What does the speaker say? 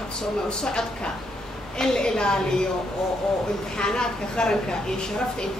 Habsami u socodka in la ilaaliyo oo imtixaanaadka qaranka iyo sharafta.